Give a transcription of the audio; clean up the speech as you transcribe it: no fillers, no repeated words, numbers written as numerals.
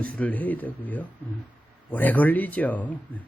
해야 되고요. 오래 걸리죠.